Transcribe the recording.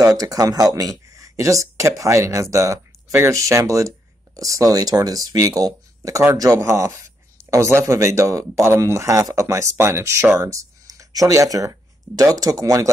Doug to come help me. He just kept hiding as the figure shambled slowly toward his vehicle. The car drove off. I was left with the bottom half of my spine in shards. Shortly after, Doug took one